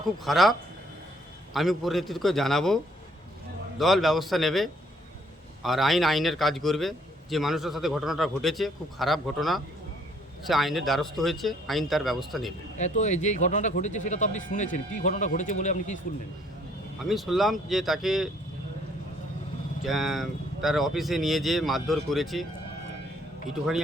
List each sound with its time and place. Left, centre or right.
0.3 s a man's voice: centre
1.5 s a man's voice: centre
3.8 s a man's voice: centre
12.8 s speech: left
17.0 s a man's voice: centre
19.8 s a man's voice: centre